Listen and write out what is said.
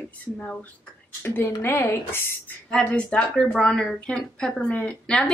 It smells good. Then next, I have this Dr. Bronner Hemp Peppermint. Now I